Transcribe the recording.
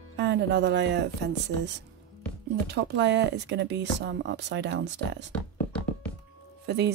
And another layer of fences. And the top layer is going to be some upside down stairs. For these